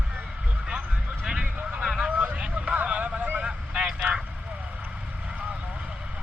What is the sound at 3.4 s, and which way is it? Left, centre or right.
Vehicle, right.